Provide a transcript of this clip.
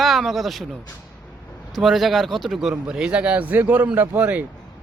আমার কথা শোনো, তোমার ওই জায়গায় আর কতটুকু গরম পড়ে? এই জায়গায় যে গরমটা পড়ে।